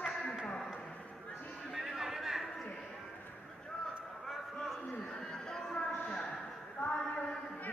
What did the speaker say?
Czech Republic, Jimmy. In blue, from Russia, Pavel.